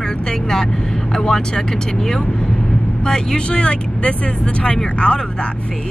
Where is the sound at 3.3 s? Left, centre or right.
Left.